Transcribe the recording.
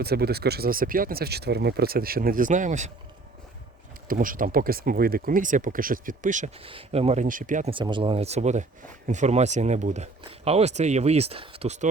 Це буде скоріше за все п'ятниця, в четвер ми про це ще не дізнаємось. Тому що там поки вийде комісія, поки щось підпише, раніше п'ятниця, можливо, навіть суботи, інформації не буде. А ось це є виїзд в ту сторону.